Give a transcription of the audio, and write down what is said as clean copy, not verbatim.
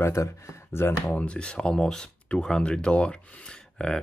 Better than on this almost $200.